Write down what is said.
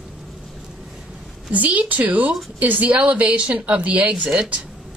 Z2 is the elevation of the exit.